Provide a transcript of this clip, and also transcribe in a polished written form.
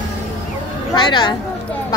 Хайра.